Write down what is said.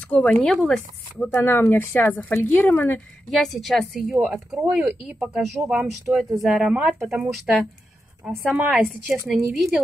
Мужского не было. Вот она у меня вся зафольгирована. Я сейчас ее открою и покажу вам, что это за аромат, потому что сама, если честно, не видела.